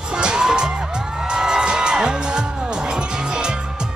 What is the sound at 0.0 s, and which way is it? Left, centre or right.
Music, right.